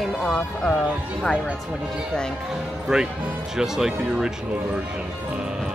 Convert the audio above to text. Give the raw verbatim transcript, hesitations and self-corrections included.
Came off of Pirates, what did you think? Great, just like the original version. Uh,